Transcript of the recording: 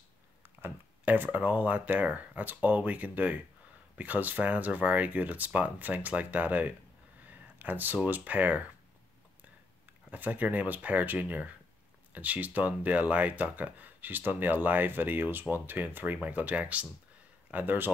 And all that there. That's all we can do. Because fans are very good at spotting things like that out. And so is Pear. I think her name is Pear Jr. And she's done the Alive doc. She's done the Alive videos 1, 2, and 3 Michael Jackson. And there's